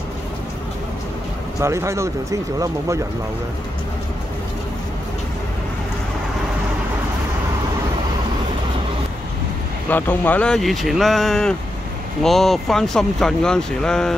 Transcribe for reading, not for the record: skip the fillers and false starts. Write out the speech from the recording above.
嗱，你睇到條天橋啦，冇乜人流嘅。嗱，同埋咧，以前咧，我返深圳嗰陣時咧。